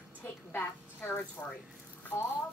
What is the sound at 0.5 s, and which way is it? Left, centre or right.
Speech, left.